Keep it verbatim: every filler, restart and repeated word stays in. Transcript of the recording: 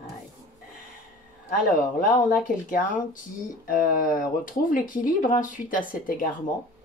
Alors là, on a quelqu'un qui euh, retrouve l'équilibre, hein, suite à cet égarement.